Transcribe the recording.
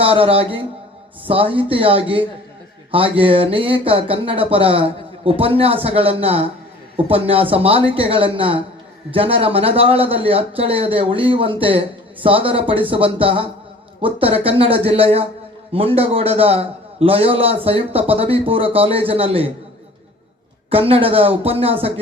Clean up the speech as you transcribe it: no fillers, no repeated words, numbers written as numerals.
ಕಾರಾಗಿ, ಸಾಹಿತಿಯಾಗಿ, ಹಾಗೆ ಅನೇಕ ಕನ್ನಡ ಪರ ಉಪನ್ಯಾಸಗಳನ್ನು, ಉಪನ್ಯಾಸ ಮಾಲಿಕೆಗಳನ್ನು ಜನರ ಮನದಾಳದಲ್ಲಿ ಅಚ್ಚಳಿಯದೆ ಉಳಿಯುವಂತೆ ಸಾದರಪಡಿಸುವಂತಹ ಉತ್ತರ ಕನ್ನಡ ಜಿಲ್ಲೆಯ ಮುಂಡಗೋಡದ ಲಯೋಲಾ ಸಂಯುಕ್ತ ಪದವಿ ಪೂರ್ವ ಕಾಲೇಜಿನಲ್ಲಿ ಕನ್ನಡದ ಉಪನ್ಯಾಸಕಿ.